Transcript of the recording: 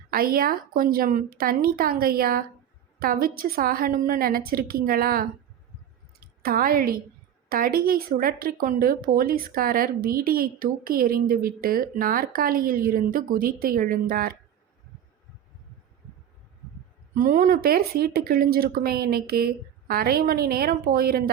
ஐயா, கொஞ்சம் தண்ணி தாங்கய்யா. தவிச்சு சாகணும்னு நினச்சிருக்கீங்களா? தாயழி. தடியை சுழற்றி கொண்டு போலீஸ்காரர் பீடியை தூக்கி எறிந்துவிட்டு நாற்காலியில் இருந்து குதித்து எழுந்தார். 3 பேர் சீட்டு கிழிஞ்சிருக்குமே இன்னைக்கு. அரை மணி நேரம் போயிருந்தா.